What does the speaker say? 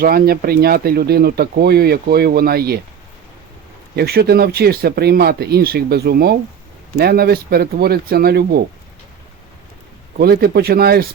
Бажання прийняти людину такою, якою вона є. Якщо ти навчишся приймати інших без умов, ненависть перетвориться на любов. Коли ти починаєш